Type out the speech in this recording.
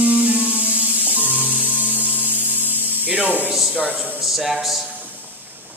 It always starts with the sax.